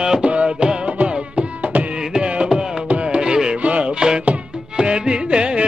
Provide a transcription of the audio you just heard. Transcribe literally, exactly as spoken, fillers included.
ప ద మ ని ద మ మ రే మ ప ద ని ద.